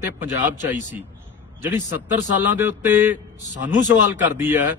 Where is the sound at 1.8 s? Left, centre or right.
Centre.